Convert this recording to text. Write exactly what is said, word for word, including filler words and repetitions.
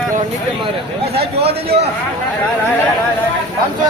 સાહેબ, જોવા દેજો. પાંચસો.